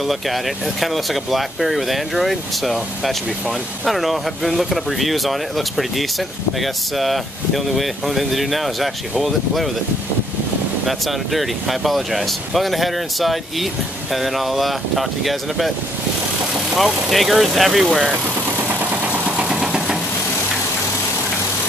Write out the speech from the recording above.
Look at it. It kind of looks like a BlackBerry with Android, so that should be fun. I don't know. I've been looking up reviews on it. It looks pretty decent. I guess the only thing to do now is actually hold it and play with it. That sounded dirty. I apologize. I'm gonna head her inside, eat, and then I'll talk to you guys in a bit. Smoke diggers everywhere.